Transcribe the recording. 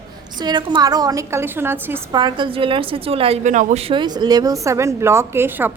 So এরকম আরও অনেক কালেকশন আছে, স্পার্কল জুয়েলার্সে চলে আসবেন অবশ্যই। লেভেল 7 ব্লকে শপ।